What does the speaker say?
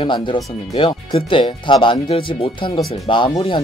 만들었었는데요. 그때 다 만들지 못한 것을 마무리한